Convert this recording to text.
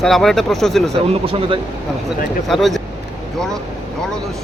Sir, আমার একটা প্রশ্ন ছিল স্যার। অন্য প্রসঙ্গে যাই। স্যার, ওই জলদস্যু।